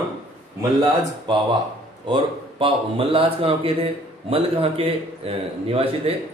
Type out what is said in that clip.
मल्लाज पावा। और मल्लाज कहाँ के थे? मल्ल कहाँ के निवासी थे?